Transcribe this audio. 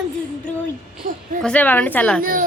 కొద్దిసేపు ఆగండి, చల్లారుతుంది.